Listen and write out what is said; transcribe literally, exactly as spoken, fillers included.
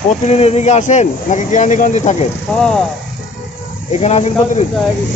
প্রতিদিন এদিকে আসেন নাকি কেরানীগঞ্জে থাকেন? হ্যাঁ। এখানে আসেন প্রতিদিন?